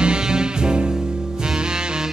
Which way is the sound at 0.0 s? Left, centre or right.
Right.